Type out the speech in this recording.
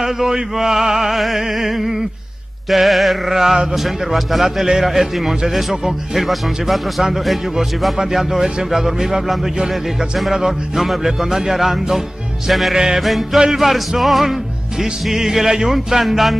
Y va enterrado, se enterró hasta la telera, el timón se deshojó, el bastón se iba trozando, el yugo se iba pandeando, el sembrador me iba hablando, yo le dije al sembrador, no me hablé con andarando, se me reventó el barzón y sigue la yunta andando.